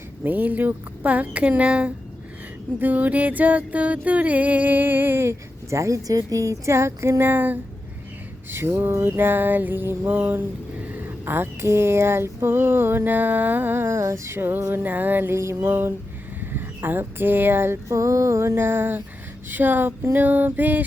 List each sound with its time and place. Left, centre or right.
0.3 s music: right
2.7 s music: right
5.2 s speech: right
6.4 s music: right
7.2 s music: right
8.4 s a sound: right
9.0 s speech: right
13.8 s a sound: right
14.3 s speech: right
15.3 s a sound: right
16.4 s speech: right
17.8 s music: right
18.5 s speech: right
19.5 s music: right